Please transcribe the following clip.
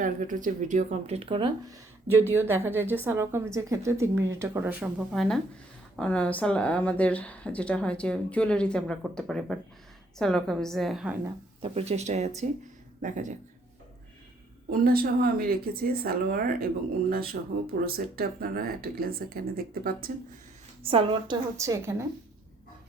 Target হচ্ছে video complete করা। যদিও দেখা যায় যে সালোয়ার কামিজের ক্ষেত্রে 3 মিনিটে করা সম্ভব হয় না। আমাদের যেটা হয় যে জুয়েলারিতে আমরা করতে পারি, বাট সালোয়ার কামিজে হয় না। তারপর চেষ্টায় আছি, দেখা যাক। উন্নাসহ আমি রেখেছি সালোয়ার এবং উন্নাসহ পুরো সেটটা আপনারা একটা গ্লেন্স এখানে দেখতে পাচ্ছেন। সালোয়ারটা হচ্ছে এখানে।